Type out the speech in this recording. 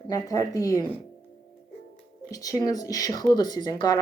Nətər deyim, içiniz işıqlıdır sizin.